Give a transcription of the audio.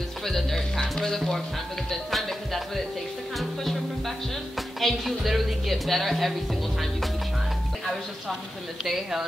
For the third time, for the fourth time, for the fifth time, because that's what it takes to kind of push for perfection. And you literally get better every single time you keep trying. I was just talking to Miss Dahill,